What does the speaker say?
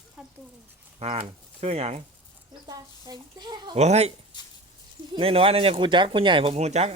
พันตุ อ่านชื่อหยัง น้ำตาแสงแก้ว เฮ้ยน้อยๆนั่นยังครูจักผู้ใหญ่ผมครูจัก